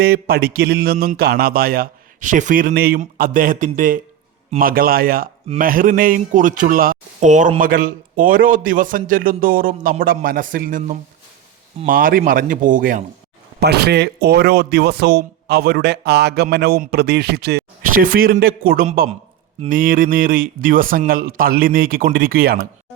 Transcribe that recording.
പടിക്കലിൽ നിന്നും കാണാതായ ഷെഫീറിനെയും അദ്ദേഹത്തിന്റെ മകളായ മെഹറിനെയും കുറിച്ചുള്ള ഓർമ്മകൾ ഓരോ ദിവസം ചെല്ലുന്തോറും നമ്മുടെ മനസ്സിൽ നിന്നും മാറി മറഞ്ഞു പോവുകയാണ്. പക്ഷേ ഓരോ ദിവസവും അവരുടെ ആഗമനവും പ്രതീക്ഷിച്ച് ഷെഫീറിന്റെ കുടുംബം നീറി നീറി ദിവസങ്ങൾ തള്ളി നീക്കിക്കൊണ്ടിരിക്കുകയാണ്.